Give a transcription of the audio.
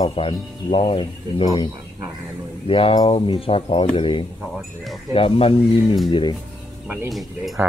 饭，卤的卵，了米线糕一个，了鳗鱼面一个。鳗鱼面一个。哈。